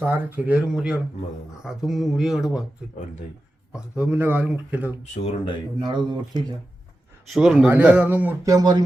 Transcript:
താഴെ ചെറിയൊരു മുറിയാണ്. അത് മുറിയാണ് പത്ത്. വലുതായി. അത് പിന്നെ കാല് മുറിക്കേണ്ടത്. ഷുഗർ ഉണ്ടായി. പിന്നെ അവിടെ നിവർത്തിയില്ല. ഷുഗർ ഉണ്ട്. കാല് അന്ന് മുറിക്കാൻ പറയും.